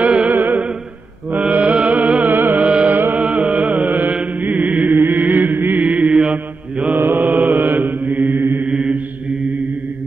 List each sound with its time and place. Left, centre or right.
0.0 s music: centre
0.3 s music: right
2.6 s music: right
4.9 s chant: right
5.9 s mantra: right
7.0 s mantra: right
8.6 s mantra: centre